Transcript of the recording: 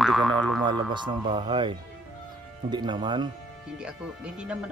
Hindi ka na lumalabas ng bahay. Hindi naman. Hindi naman.